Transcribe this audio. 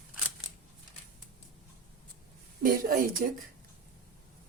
Bir ayıcık.